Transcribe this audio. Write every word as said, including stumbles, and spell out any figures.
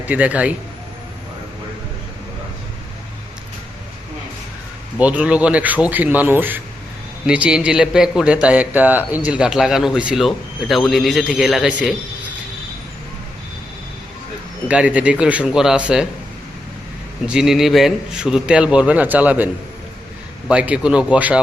দেখাই। ভদ্রলোক অনেক শৌখিন মানুষ। নিচে ইঞ্জিলে প্যাক উঠে, তাই একটা ইঞ্জিল ঘাট লাগানো হয়েছিল, এটা উনি নিজে থেকে লাগাইছে। গাড়িতে ডেকোরেশন করা আছে। যিনি নেবেন শুধু তেল ভরবেন আর চালাবেন। বাইকে কোনো ঘষা।